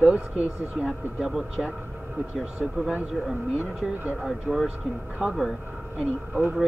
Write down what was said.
Those cases, you have to double check with your supervisor or manager that our drawers can cover any overage.